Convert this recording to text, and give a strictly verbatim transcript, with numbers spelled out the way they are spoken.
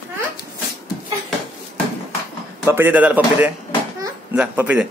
पप्पी दे दादाला, पप्पी दे, जा पप्पी दे.